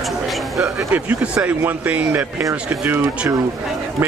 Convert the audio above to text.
If you could say one thing that parents could do to